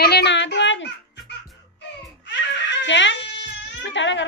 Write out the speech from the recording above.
लेना तू आज चैन।